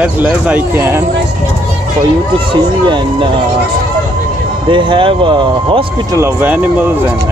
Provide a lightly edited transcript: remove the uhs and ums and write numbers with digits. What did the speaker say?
As less I can for you to see, and they have a hospital of animals and